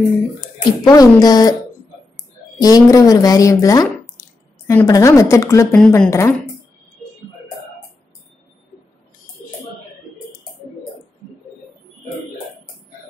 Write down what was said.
இப்போது இந்த ஏங்கிற ஒரு வேரியபிளை நான் என்ன பண்ணுறேன்னா மெத்தட்குள்ளே பிரிண்ட் பண்ணுறேன்.